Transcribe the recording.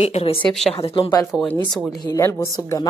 ال reception حطيت لهم بقى الفوانيس والهلال. بصوا الجمال.